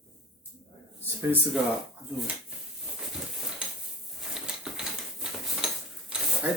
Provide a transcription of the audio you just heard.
스페이스가 아주.